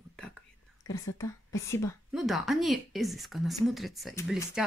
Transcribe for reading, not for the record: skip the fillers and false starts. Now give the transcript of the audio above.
Вот так видно. Красота. Спасибо. Ну да, они изысканно смотрятся и блестят.